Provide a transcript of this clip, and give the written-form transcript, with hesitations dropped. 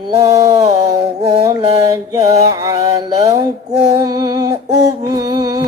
الله لجعلكم.